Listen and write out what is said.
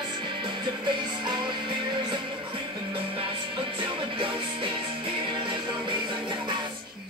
To face our fears and the creep in the mask. Until the ghost is here, there's no reason to ask.